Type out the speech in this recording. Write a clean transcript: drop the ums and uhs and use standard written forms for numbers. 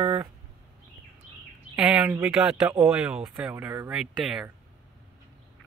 And we got the oil filter right there.